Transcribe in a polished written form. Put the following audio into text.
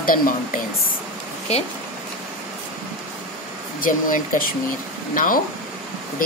Mountains. Okay, Jammu and Kashmir. Now today.